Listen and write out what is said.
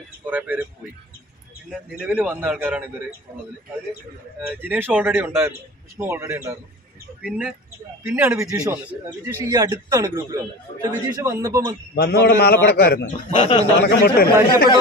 കുറെ പേര് പോയി. പിന്നെ നിലവിൽ വന്ന ആൾക്കാരാണ് ഇവർ ഉള്ളത്. അതിൽ ജിനേഷ് ഓൾറെഡി ഉണ്ടായിരുന്നു, വിഷ്ണു ഓൾറെഡി ഉണ്ടായിരുന്നു. പിന്നെയാണ് വിജീഷ് വന്നത്. വിജീഷ് ഈ അടുത്താണ് ഗ്രൂപ്പിൽ വന്നത്. പക്ഷെ വിജീഷ് വന്നപ്പോ വന്നതോടെ മാലപ്പടക്കമായിരുന്നു. പടക്കം പൊട്ടില്ല. പരിചയപ്പെട്ട.